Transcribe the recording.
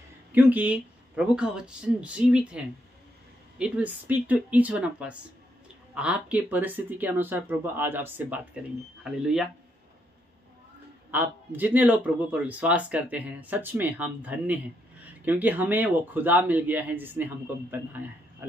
क्योंकि प्रभु का वचन जीवित है। It will speak to each one of us. आपके परिस्थिति के अनुसार प्रभु आज आपसे बात करेंगे। हालेलुया। आप जितने लोग प्रभु पर विश्वास करते हैं, सच में हम धन्य हैं, क्योंकि हमें वो खुदा मिल गया है जिसने हमको बनाया है।